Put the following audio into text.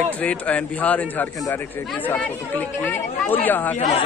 Directorate and Bihar and Jharkhand directorate के साथ photo click किए और यहाँ का।